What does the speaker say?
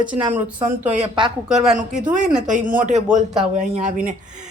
વચનામૃત સંતોએ પાકું કરવાનું કીધું હોય ને તો એ મોઢે બોલતા હોય અહીંયા આવીને.